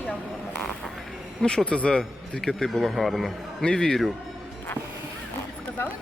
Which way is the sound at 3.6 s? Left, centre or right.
Centre.